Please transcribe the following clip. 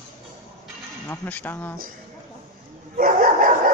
Noch eine Stange.